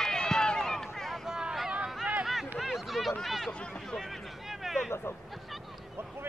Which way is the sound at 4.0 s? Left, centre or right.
Centre.